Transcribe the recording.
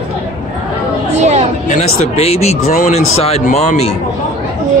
Yeah. And that's the baby growing inside mommy. Yeah.